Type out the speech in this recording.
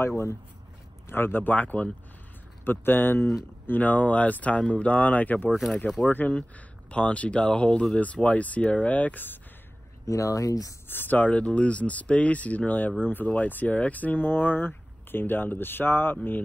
White one, or the black one. But then, you know, as time moved on, I kept working, I kept working. Ponchy got a hold of this white CRX. You know, he started losing space. He didn't really have room for the white CRX anymore. Came down to the shop. Me and